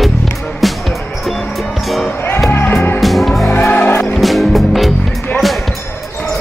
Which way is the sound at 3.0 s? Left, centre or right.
Centre.